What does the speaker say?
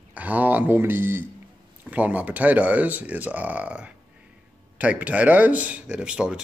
How I normally plant my potatoes is I take potatoes that have started